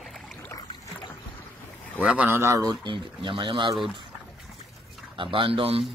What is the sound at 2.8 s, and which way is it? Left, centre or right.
Speech, right.